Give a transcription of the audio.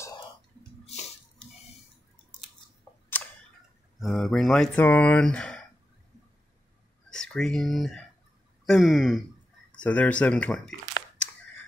Green lights on. Screen. Boom. So there's 720p.